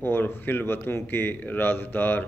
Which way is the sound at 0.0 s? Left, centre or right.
Left.